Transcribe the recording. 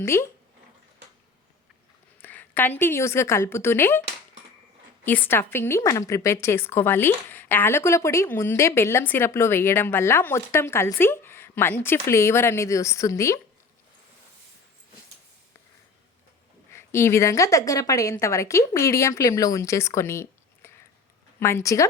కంటిన్యూస్గా కలుపుతూనే ఈ స్టఫింగ్ని మనం ప్రిపేర్ చేసుకోవాలి. యాలకుల పొడి ముందే బెల్లం సిరప్లో వేయడం వల్ల మొత్తం కలిసి మంచి ఫ్లేవర్ అనేది వస్తుంది. ఈ విధంగా దగ్గర పడేంత వరకు మీడియం ఫ్లేమ్లో ఉంచేసుకొని మంచిగా.